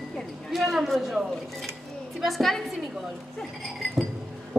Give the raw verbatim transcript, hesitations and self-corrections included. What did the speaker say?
Io non mangio oggi. Zi Pasquale e zi Nicola. Sì.